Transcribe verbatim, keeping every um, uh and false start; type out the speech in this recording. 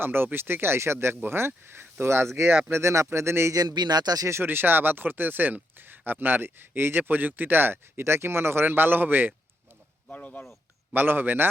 আমরা অফিস থেকে আইসা দেখবো। হ্যাঁ, তো আজকে আপনাদের আপনাদের এই যে বিনা চাষে সরিষা আবাদ করতেছেন, আপনার এই যে প্রযুক্তিটা, এটা কি মনে করেন ভালো হবে? ভালো ভালো। ভালো হবে না?